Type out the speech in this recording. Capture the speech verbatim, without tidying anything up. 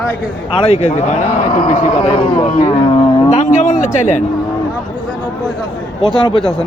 আড়াই কেজি হয় না, একটু বেশি বাড়াই বলবো আর কি। দাম কেমন চাইলেন? পঁচানব্বই চাচ্ছেন।